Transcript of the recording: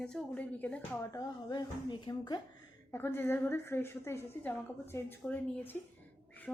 ওগুলোই বিকেলে খাওয়া টাওয়া হবে। এখন মেখে মুখে এখন যে যার ঘরে ফ্রেশ হতে এসেছি, জামা কাপড় চেঞ্জ করে নিয়েছি। ভীষণ।